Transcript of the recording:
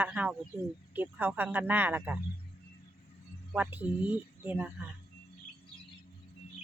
เฮาก็คือเก็บเข้าข้างกันหน้าแล้วก็ วัดถีนี่นะคะ